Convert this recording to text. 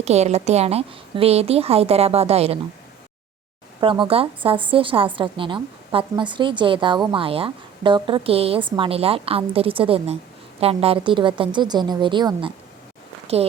കേരളത്തെയാണ്. വേദി ഹൈദരാബാദായിരുന്നു. പ്രമുഖ സസ്യശാസ്ത്രജ്ഞനും Padmashri ജേതാവുമായ doctor KS Manilal അന്തരിച്ചതെന്ന്? 2025 ജനുവരി 1.